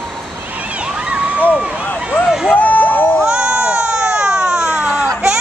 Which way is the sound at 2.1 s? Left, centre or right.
Centre.